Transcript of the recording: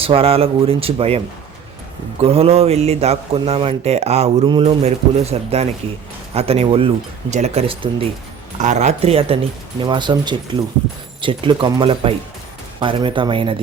స్వరాల గురించి భయం. గుహలో వెళ్ళి దాక్కుందామంటే ఆ ఉరుములు మెరుపులు శబ్దానికి అతని ఒళ్ళు జలకరిస్తుంది. ఆ రాత్రి అతని నివాసం చెట్లు చెట్లు కొమ్మలపై పరిమితమైనది.